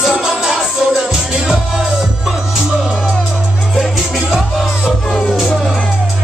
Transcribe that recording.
So they give me love, much love. They give me love.